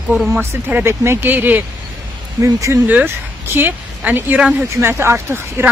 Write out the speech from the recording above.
Qorunmasını tələb etmək qeyri mümkündür ki, yəni İran hökuməti artıq İran.